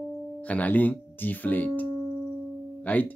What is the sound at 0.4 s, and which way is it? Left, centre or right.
Speech, left.